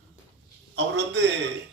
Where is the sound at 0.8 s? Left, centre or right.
Right.